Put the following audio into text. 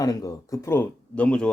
거. 그 프로 너무 좋아.